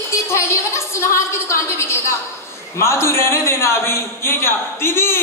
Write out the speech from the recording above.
इतनी थैली में ना सुनहार की दुकान पे बिकेगा। माँ तू रहने देना अभी। ये क्या दीदी?